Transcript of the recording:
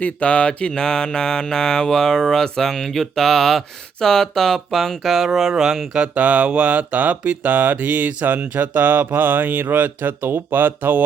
Jinā nānāvarasaṃyuttā sattappākāralaṅkatā, vātapittādisañjātā bāhirajjhattupaddavā,